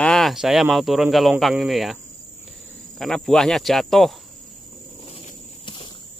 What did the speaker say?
Nah, saya mau turun ke longkang ini ya, karena buahnya jatuh.